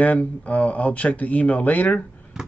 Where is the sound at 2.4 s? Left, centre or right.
Centre.